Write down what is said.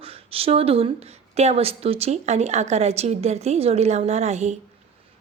शोधून त्या वस्तूची आणि आकाराची विद्यार्थी जोडी लावणार आहे.